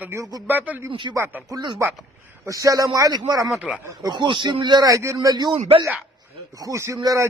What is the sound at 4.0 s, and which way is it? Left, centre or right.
Speech, right.